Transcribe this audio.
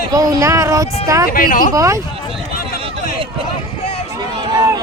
Go na, Roadstar, pretty boy.